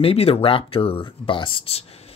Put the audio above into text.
Maybe the raptor busts.